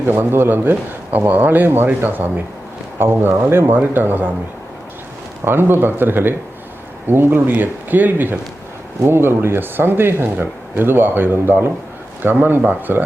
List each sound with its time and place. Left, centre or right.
0.0 s speech: right
5.5 s speech: right
9.0 s speech: right